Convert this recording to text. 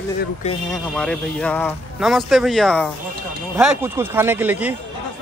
रुके हैं हमारे भैया। नमस्ते भैया। है कुछ कुछ खाने के लिए की?